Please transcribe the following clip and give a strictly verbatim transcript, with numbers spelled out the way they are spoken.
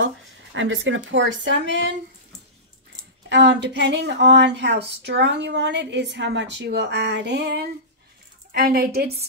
I'm just gonna pour some in. Um, depending on how strong you want it is how much you will add in. And I did